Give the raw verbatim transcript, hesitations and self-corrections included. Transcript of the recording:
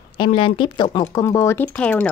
Em lên tiếp tục một combo tiếp theo nữa.